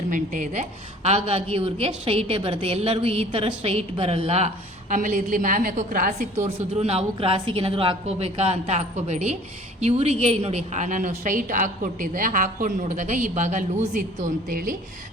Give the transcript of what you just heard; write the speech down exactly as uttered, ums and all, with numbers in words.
ಮೆಂಟೆ ಇದೆ. ಹಾಗಾಗಿ ಇವ್ರಿಗೆ ಸ್ಟ್ರೈಟೇ ಬರುತ್ತೆ. ಎಲ್ಲರಿಗೂ ಈ ಥರ ಸ್ಟ್ರೈಟ್ ಬರಲ್ಲ. ಆಮೇಲೆ ಇರಲಿ, ಮ್ಯಾಮ್ ಯಾಕೋ ಕ್ರಾಸಿಗೆ ತೋರಿಸಿದ್ರು, ನಾವು ಕ್ರಾಸಿಗೆ ಏನಾದರೂ ಹಾಕ್ಕೋಬೇಕಾ ಅಂತ ಹಾಕ್ಕೋಬೇಡಿ. ಇವರಿಗೆ ನೋಡಿ, ನಾನು ಸ್ಟ್ರೈಟ್ ಹಾಕ್ಕೊಟ್ಟಿದ್ದೆ. ಹಾಕ್ಕೊಂಡು ನೋಡಿದಾಗ ಈ ಭಾಗ ಲೂಸ್ ಇತ್ತು ಅಂತೇಳಿ.